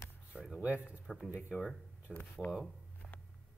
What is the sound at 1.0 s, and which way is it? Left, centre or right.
Speech, centre.